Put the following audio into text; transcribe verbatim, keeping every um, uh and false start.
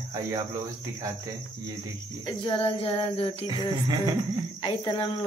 आइए आप लोगों से दिखाते हैं, ये देखिए। जरल जरल रोटी दोस्तों, इतना।